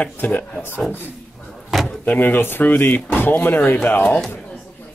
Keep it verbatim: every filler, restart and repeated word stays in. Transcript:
Pectinate muscles. Then I'm going to go through the pulmonary valve.